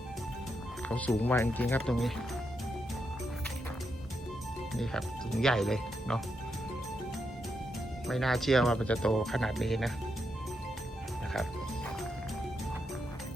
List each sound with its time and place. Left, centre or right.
0.9 s speech: centre
4.7 s speech: centre
8.0 s speech: centre